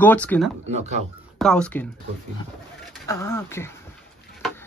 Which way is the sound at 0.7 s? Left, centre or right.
Centre.